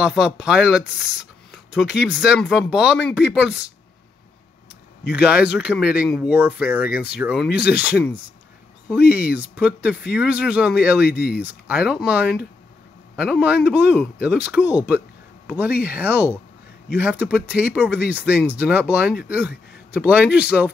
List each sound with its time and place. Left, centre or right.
0.0 s speech: centre
5.2 s speech: centre
11.1 s speech: left
11.3 s a man's voice: centre